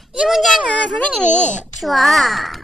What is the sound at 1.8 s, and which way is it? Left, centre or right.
Speech, centre.